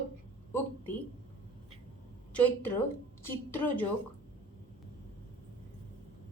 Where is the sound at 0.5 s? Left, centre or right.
Centre.